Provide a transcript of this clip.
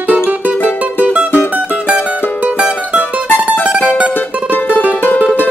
(no speech)